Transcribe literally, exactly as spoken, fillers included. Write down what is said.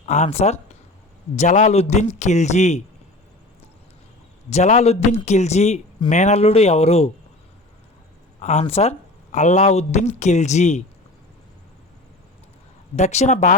Answer Jalaluddin Khilji. Jalaluddin Khilji మేనల్లుడు ఎవరు? Answer Alauddin Khilji. దక్షిణ భారత.